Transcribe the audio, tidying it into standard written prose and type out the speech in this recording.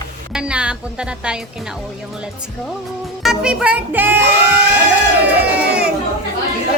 Na, punta na tayo kina Oyong. Let's go! Happy birthday!